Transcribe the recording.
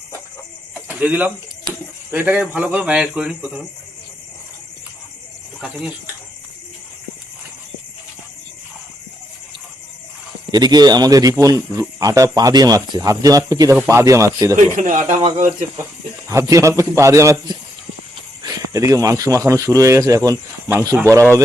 দিয়ে দিলাম। তো এটাকে ভালো করে ম্যারিনেট করে নিই প্রথমে। কাছে নিয়ে এসো। এদিকে আমাকে রিপন আটা পা দিয়ে মাখছে, হাত দিয়ে মাখবে কি দেখো, পা দিয়ে মাখছে দেখো। এখানে আটা মাখা হচ্ছে। হাত দিয়ে মাখবে কি পা দিয়ে মাখছে। এদিকে মাংস মাখানো শুরু হয়ে গেছে, এখন মাংস বড়া হবে।